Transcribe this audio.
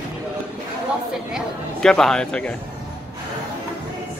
Lost it now. Get behind, it's okay.